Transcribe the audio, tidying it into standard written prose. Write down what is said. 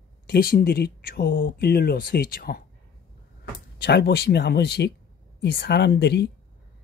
대신들이 쭉 일렬로 서 있죠. 잘 보시면 한 번씩 이 사람들이.